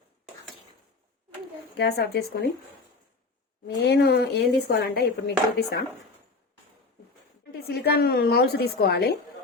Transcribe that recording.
Gas off చేసుకొని నేను ఏం తీసుకోవాలంటే ఇప్పుడు మీకు చూపిస్తా. అంటే సిలికాన్ మౌల్స్ తీసుకోవాలి.